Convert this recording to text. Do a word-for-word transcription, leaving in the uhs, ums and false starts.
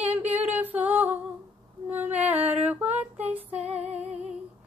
Beautiful, no matter what they say.